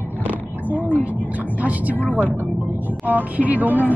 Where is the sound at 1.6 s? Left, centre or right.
Right.